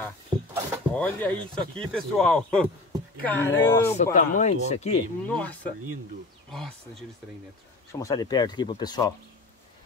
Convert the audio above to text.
Olha isso aqui, pessoal. Caramba! Nossa, o tamanho disso aqui. Nossa! Lindo. Nossa, deixa ele estranho dentro. Deixa eu mostrar de perto aqui pro pessoal.